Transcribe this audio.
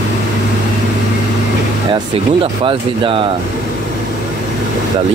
É a segunda fase da linha.